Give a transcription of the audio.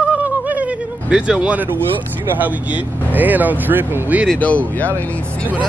This just one of the whips. You know how we get. And I'm dripping with it though. You all ain't even see what